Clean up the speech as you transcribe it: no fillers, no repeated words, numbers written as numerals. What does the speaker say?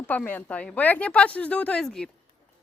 Pamiętaj, bo jak nie patrzysz w dół, to jest git.